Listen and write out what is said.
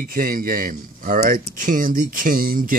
Cane game. All right, Candy Cane game.